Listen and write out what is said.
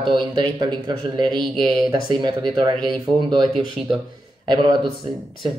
Il dritto all'incrocio delle righe da 6 metri dietro la riga di fondo e ti è uscito. Hai provato il